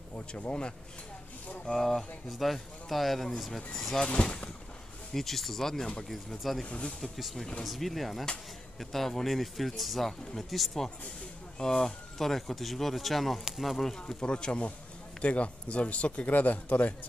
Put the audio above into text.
Ovčje volne. Zdaj, ta je eden izmed zadnjih, ni čisto zadnji, ampak izmed zadnjih produktov, ki smo jih razvili, a ne, je ta volneni filc za kmetijstvo. Torej, kot je že bilo rečeno, najbolj priporočamo tega za visoke grede, torej.